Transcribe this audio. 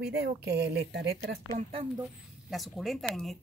Video que le estaré trasplantando la suculenta en